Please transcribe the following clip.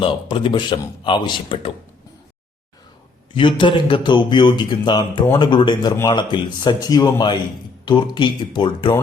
പ്രതിപക്ഷം ആവശ്യപ്പെട്ടു. യുദ്ധരംഗത്ത് ഉപയോഗിക്കുന്ന ഡ്രോണുകളുടെ നിർമ്മാണത്തിൽ സജീവമായി തുർക്കി ഇപ്പോൾ ഡ്രോൺ.